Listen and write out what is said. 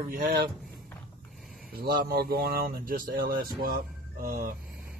You have. There's a lot more going on than just the LS swap.